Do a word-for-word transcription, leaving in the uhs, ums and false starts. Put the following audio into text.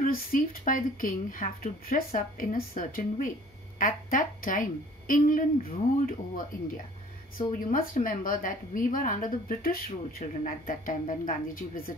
Received by the king have to dress up in a certain way. At that time, England ruled over India. So you must remember that we were under the British rule, children, at that time when Gandhiji visited.